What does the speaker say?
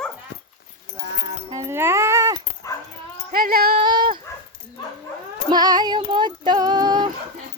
Hala! Hello! Maayo mo to.